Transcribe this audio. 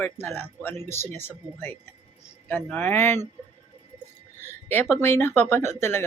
Na lang kung anong gusto niya sa buhay niya. Ganon. Kaya pag may napapanood talaga.